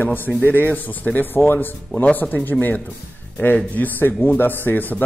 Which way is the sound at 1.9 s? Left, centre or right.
Left.